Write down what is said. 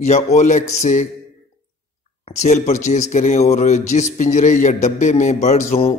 या OLX से cell purchase करें और जिस पिंजरे या डब्बे में बर्ड्स हों।